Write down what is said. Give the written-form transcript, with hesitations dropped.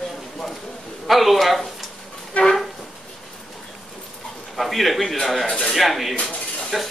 Allora, a partire quindi dagli anni